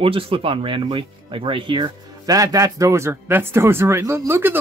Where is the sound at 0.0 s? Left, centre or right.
Right.